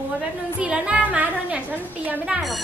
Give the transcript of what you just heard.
ยแป๊บนึงสิแล้วหน้าม้าเธอเนี่ยฉันเปียไม่ได้หรอก